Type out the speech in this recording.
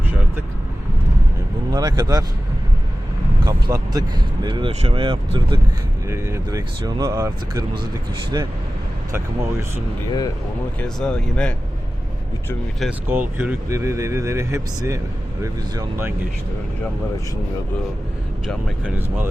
Artık. Bunlara kadar kaplattık. Deri döşeme yaptırdık. Direksiyonu artı kırmızı dikişli takıma uysun diye. Onu keza yine bütün vites kol körükleri, derileri hepsi revizyondan geçti. Ön camlar açılmıyordu. Cam mekanizmaları.